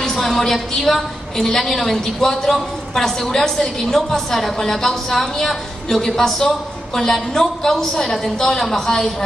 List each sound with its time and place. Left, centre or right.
0.0 s a woman's voice: centre